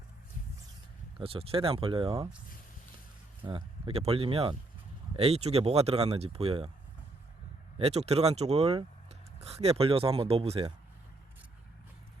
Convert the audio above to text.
그렇죠. 최대한 벌려요. 이렇게 벌리면 A 쪽에 뭐가 들어갔는지 보여요. A 쪽 들어간 쪽을 크게 벌려서 한번 넣어보세요.